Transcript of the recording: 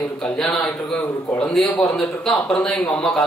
ஒரு கல்யாணம் ஆயிட்டு இருக்கோம், ஒரு குழந்தையே பிறந்துட்டு இருக்கோம். அப்புறம் தான் எங்க அம்மா.